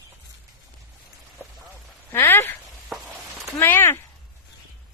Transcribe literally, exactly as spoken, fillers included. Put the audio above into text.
ฮะ ทำไมอ่ะ